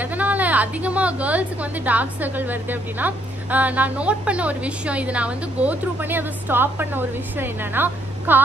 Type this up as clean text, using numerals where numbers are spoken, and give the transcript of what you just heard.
எதனால் அதிகமாக கேர்ள்ஸுக்கு வந்து டார்க் சர்க்கிள் வருது அப்படின்னா, நான் நோட் பண்ண ஒரு விஷயம், இது நான் வந்து கோ த்ரூ பண்ணி அதை ஸ்டாப் பண்ண ஒரு விஷயம் என்னன்னா,